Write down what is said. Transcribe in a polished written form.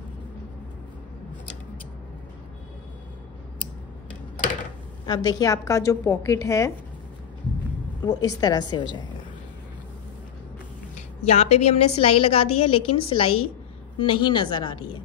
अब देखिए आपका जो पॉकेट है वो इस तरह से हो जाएगा। यहाँ पे भी हमने सिलाई लगा दी है लेकिन सिलाई नहीं नज़र आ रही है।